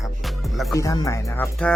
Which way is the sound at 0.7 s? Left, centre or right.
Centre.